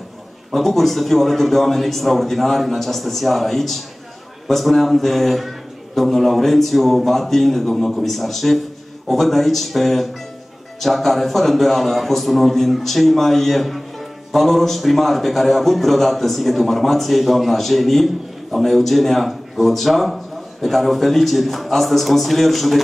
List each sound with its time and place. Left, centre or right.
0.5 s a man's voice: centre